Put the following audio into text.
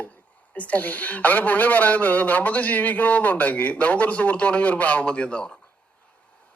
അങ്ങനെ പുള്ളി പറയുന്നത് നമുക്ക് ജീവിക്കണമെന്നുണ്ടെങ്കിൽ നമുക്കൊരു സുഹൃത്തുണ്ടെങ്കിൽ ഒരു പാവം മതി എന്നാ പറയുന്നത്.